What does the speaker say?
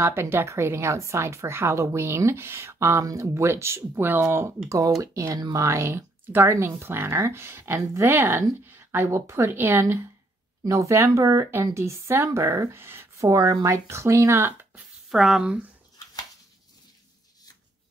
Up and decorating outside for Halloween, which will go in my gardening planner. And then I will put in November and December for my cleanup from